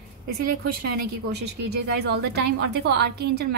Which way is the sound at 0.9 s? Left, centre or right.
Right.